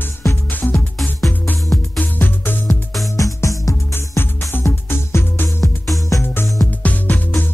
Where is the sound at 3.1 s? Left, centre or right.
Left.